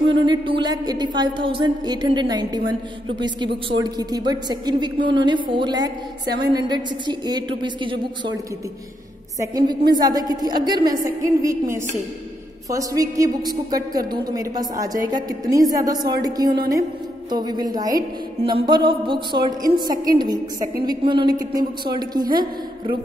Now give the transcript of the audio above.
में उन्होंने 2,85,891 रुपीज़ की बुक सोल्ड की थी, but second week में उन्होंने 4,00,768 रुपीज़ की जो बुक सोल्ड की थी, सेकेंड वीक में ज़्यादा की थी। अगर मैं सेकेंड वीक में से फर्स्ट वीक की बुक्स को कट कर दूं तो मेरे पास आ जाएगा कितनी ज़्यादा सोल्ड की उन्होंने। तो we will write number of book sold in second week. Second week में उन्होंने कितनी बुक सोल्ड की हैं?